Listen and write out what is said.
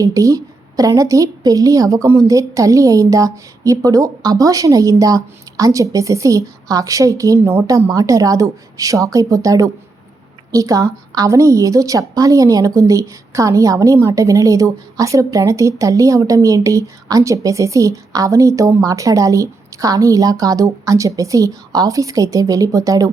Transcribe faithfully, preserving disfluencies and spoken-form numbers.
ఏంటి, ప్రణతి పెళ్ళి అవ్వకముందే తల్లి అయిందా, ఇప్పుడు అబార్షన్ అయ్యిందా అని చెప్పేసేసి అక్షయ్కి నోట మాట రాదు, షాక్ అయిపోతాడు. ఇక అవని ఏదో చెప్పాలి అని అనుకుంది, కానీ అవని మాట వినలేదు. అసలు ప్రణతి తల్లి అవటం ఏంటి అని చెప్పేసేసి అవనితో మాట్లాడాలి, కానీ ఇలా కాదు అని చెప్పేసి ఆఫీస్కి అయితే వెళ్ళిపోతాడు.